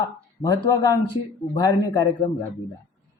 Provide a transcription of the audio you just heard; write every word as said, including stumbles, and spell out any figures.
महत्वाकांक्षी उभारणी कार्यक्रम राबविला.